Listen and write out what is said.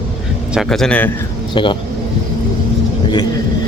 자, 아까 전에 제가 여기.